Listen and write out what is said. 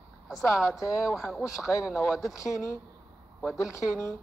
Hase ahaatee waxaan u shaqaynaynaa waa dadkeenii, waa dalkeenii.